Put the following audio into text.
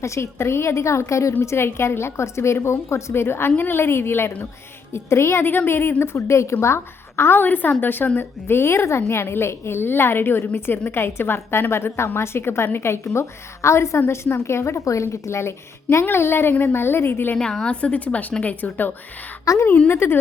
പക്ഷേ ഇത്രയും അധികം ആൾക്കാർ ഒരുമിച്ച് കഴിക്കാറില്ല. കുറച്ച് പേര് പോവും, കുറച്ച് പേര് അങ്ങനെയുള്ള രീതിയിലായിരുന്നു. ഇത്രയും അധികം പേര് ഇരുന്ന് ഫുഡ് കഴിക്കുമ്പോൾ ആ ഒരു സന്തോഷം ഒന്ന് വേറെ തന്നെയാണ് അല്ലേ? എല്ലാവരുടെയും ഒരുമിച്ചിരുന്ന് കഴിച്ച് വർത്താനം പറഞ്ഞ് തമാശയൊക്കെ പറഞ്ഞ് കഴിക്കുമ്പോൾ ആ ഒരു സന്തോഷം നമുക്ക് എവിടെ പോയാലും കിട്ടില്ല അല്ലേ? ഞങ്ങളെല്ലാവരും അങ്ങനെ നല്ല രീതിയിൽ തന്നെ ആസ്വദിച്ച് ഭക്ഷണം കഴിച്ചു കേട്ടോ. അങ്ങനെ ഇന്നത്തെ ദിവസം.